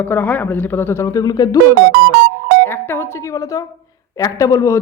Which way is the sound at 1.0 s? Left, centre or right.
Left.